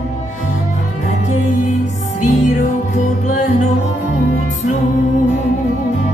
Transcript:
A v naději s vírou podlehnout snům.